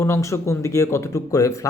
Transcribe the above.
কোন অংশ কোন দিকে কতটুকু করে।